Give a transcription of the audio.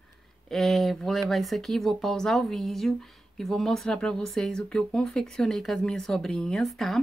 Vou levar isso aqui, vou pausar o vídeo e vou mostrar pra vocês o que eu confeccionei com as minhas sobrinhas, tá?